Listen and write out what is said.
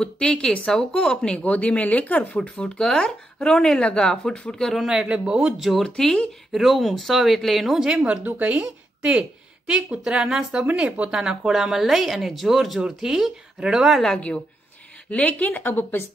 कुत्ते के शव को अपनी गोदी में लेकर फुट फुट कर रोने लगा. ફૂટ ફૂટ કર રોના એટલે બહુ જ જોરથી રોવું. શવ એટલે એનું જે મરદું કઈ તે કૂતરાના શબને પોતાના ખોળામાં લઈ અને જોર જોરથી રડવા લાગ્યો. લેકિન અબ.